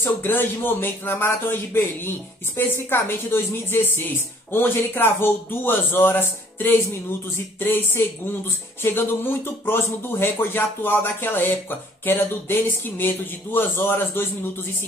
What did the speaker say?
Seu grande momento na Maratona de Berlim, especificamente em 2016, onde ele cravou 2 horas, 3 minutos e 3 segundos, chegando muito próximo do recorde atual daquela época, que era do Dennis Kimetto, de 2 horas, 2 minutos e